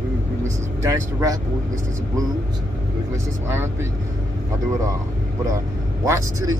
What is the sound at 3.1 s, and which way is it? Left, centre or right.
Speech, centre.